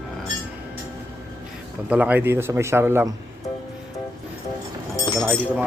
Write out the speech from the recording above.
Punta lang kayo dito sa may Shah Alam. Punta lang kayo dito mga